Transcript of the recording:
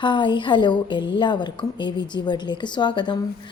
Hi hello എല്ലാവർക്കും AVG വേൾഡിലേക്ക് സ്വാഗതം.